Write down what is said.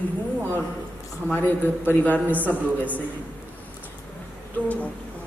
हूँ और हमारे परिवार में सब लोग ऐसे हैं। तो।